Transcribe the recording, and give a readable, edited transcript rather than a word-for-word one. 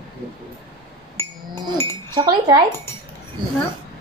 Chocolate, right? No.